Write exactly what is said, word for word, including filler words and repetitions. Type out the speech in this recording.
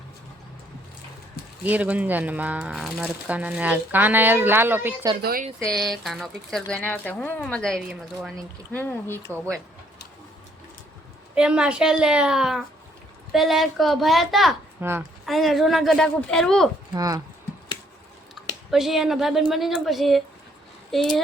ગીર ગુંજનમાં અમારે કાનાને આજ કાનાએ આજ લાલો પિક્ચર જોયું છે. કાનો પિક્ચર જોઈને આવ્યો છે. હું મજા આવી એમાં જોવાની કે હું શીખો, બોલ. એમાં છેલ્લે પેલા એક ભાઈ હતા. હા. અને જુનાગઢ આખું ફેરવું. હા. પછી એના ભાઈબંધ બની ગયો, પછી એ.